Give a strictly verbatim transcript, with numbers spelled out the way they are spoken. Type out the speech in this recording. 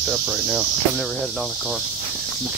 Up right now. I've never had it on a car.